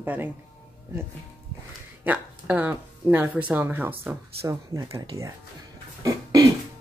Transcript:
Bedding. But, yeah, not if we're selling the house though, so I'm not going to do that.